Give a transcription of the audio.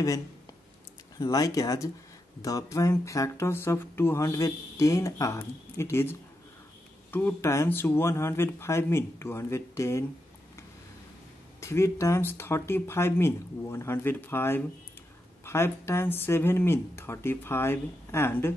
Like as the prime factors of 210 are, it is 2 times 105 mean 210, 3 times 35 mean 105, 5 times 7 mean 35, and